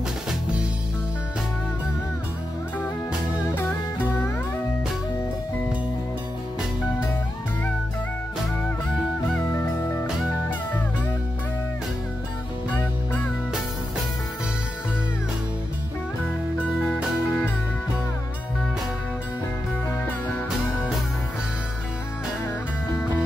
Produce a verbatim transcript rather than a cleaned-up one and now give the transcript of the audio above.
(no speech)